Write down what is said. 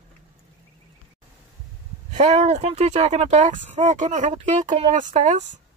Hi, welcome to Jack in the Box. How can I help you? ¿Cómo estás?